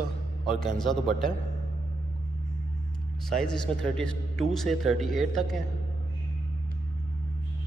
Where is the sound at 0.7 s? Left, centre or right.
Centre.